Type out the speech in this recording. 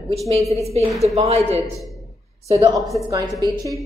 Which means that it's being divided. So the opposite's going to be to